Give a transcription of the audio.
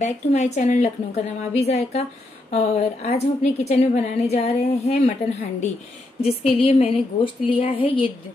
Back to my channel Lucknow का नवाबी जायका। और आज हम अपने किचन में बनाने जा रहे हैं मटन हांडी, जिसके लिए मैंने गोश्त लिया है। ये।